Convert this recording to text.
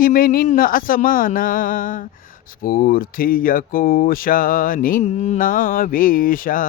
ಮಹಿಮೆ ನಿನ್ನ ಅಸಮಾನ, ಸ್ಫೂರ್ತಿಯ ಕೋಶ ನಿನ್ನ ವೇಷ.